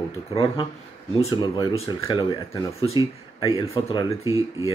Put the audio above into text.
وتكرارها. موسم الفيروس الخلوي التنفسي، أي الفترة التي.